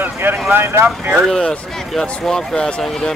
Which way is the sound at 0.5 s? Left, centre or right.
Right.